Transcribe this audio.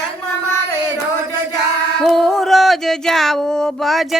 મારે રોજ જાવું. હું રોજ જાઉં ભજન.